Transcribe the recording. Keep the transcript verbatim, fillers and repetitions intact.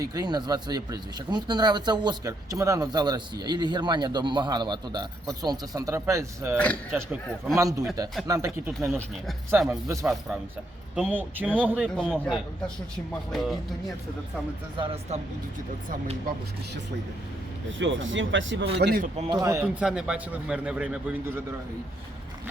Країні назвати своє прізвище. Кому не нравится Оскар, чемодан, вокзал, Росія. Или Германия до Маганова туди, под солнце Сан-Тропе з е, чашкою кофе. Мандуйте, нам такі тут не нужні. Саме без вас справимося. Тому чим могли, помогли. Дуже дякую. Та що чим могли. Е. І тунець, этот самий, це зараз там будуть этот самий бабушки щасливі. Все, всім спасибо велике, Вони хто допомагає. того тунця не бачили в мирне время, бо він дуже дорогий.